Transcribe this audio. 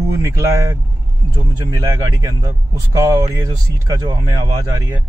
निकला है जो मुझे मिला है गाड़ी के अंदर उसका, और ये जो सीट का जो हमें आवाज़ आ रही है।